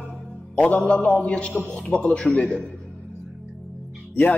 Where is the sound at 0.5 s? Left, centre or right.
Left.